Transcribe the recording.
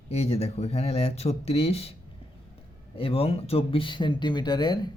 এই যে দেখো, এখানে লেখা 36 এবং 24 সেন্টিমিটারের।